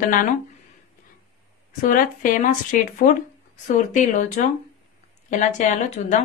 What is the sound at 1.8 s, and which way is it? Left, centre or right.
Speech, left.